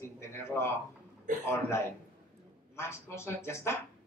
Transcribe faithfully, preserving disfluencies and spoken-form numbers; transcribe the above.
Sin tenerlo online. Más cosas, ya está.